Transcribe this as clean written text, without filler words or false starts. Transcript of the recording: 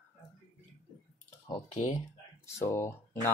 Okay, so now.